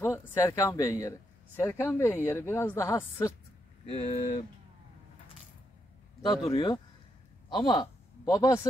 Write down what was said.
Serkan Bey'in yeri. Serkan Bey'in yeri biraz daha sırt da duruyor. Ama babası